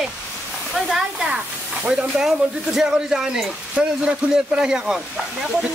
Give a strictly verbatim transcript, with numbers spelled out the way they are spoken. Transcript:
তই যা এতিয়া। মই যাম দে, মন্দিৰটো থিয়া কৰি যা। আনি চেনেল যোৰা খুলি পৰা সিয়া কৰ।